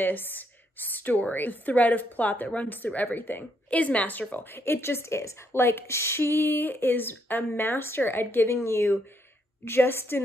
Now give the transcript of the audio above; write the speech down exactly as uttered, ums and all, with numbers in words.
This story, the thread of plot that runs through everything, is masterful. It just is. Like, she is a master at giving you just